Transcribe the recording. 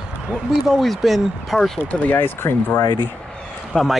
We've always been partial to the ice cream variety. But my